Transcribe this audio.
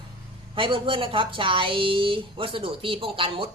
ให้เพื่อนๆนะครับใช้ วัสดุที่ป้องกันมด